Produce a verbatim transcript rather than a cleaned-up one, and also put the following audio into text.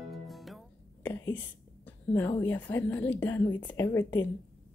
Guys, now we are finally done with everything.